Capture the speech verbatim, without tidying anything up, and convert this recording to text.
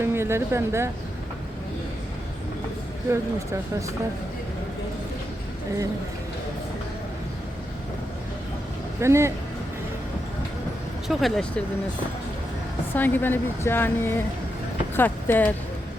Yerleri ben de gördüm işte arkadaşlar. Ee, beni çok eleştirdiniz. Sanki beni bir cani, katter,